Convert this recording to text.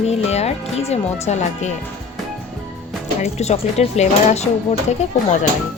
Layer, কি যে মজা লাগে। আর একটু চকলেটের ফ্লেভার আসে উপর থেকে, খুব মজা লাগে।